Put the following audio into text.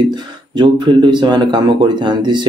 ଯେଉଁ ଫିଲ୍ଡରେ ସେମାନେ କାମ କରିଥାନ୍ତି।